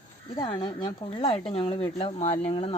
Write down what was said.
ഇതാണ് ഞാൻ ഫുള്ളായിട്ട് ഞങ്ങൾ വീട്ടിലെ മാലിന്യങ്ങൾ.